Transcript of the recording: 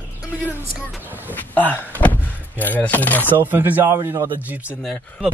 Let me get in this car. Yeah, I got to switch myself in because you all already know the Jeep's in there. I have a